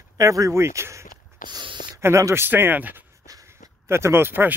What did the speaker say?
every week and understand that the most precious